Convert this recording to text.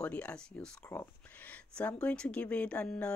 Body as you scrub. So I'm going to give it another.